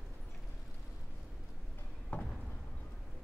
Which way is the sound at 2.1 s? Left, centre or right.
Left.